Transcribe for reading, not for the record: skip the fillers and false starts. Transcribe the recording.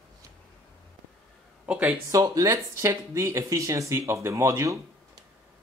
Okay, so let's check the efficiency of the module.